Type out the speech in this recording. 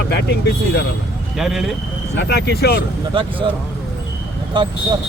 Batting ಬೀಸಿದಾರಲ್ಲ. ಯಾರು ಹೇಳಿ? ನಟ ಕಿಶೋರ್. ನಟ ಕಿಶೋರ್, ನಟ ಕಿಶೋರ್.